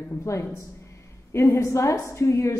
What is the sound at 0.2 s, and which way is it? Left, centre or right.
A woman's voice, left.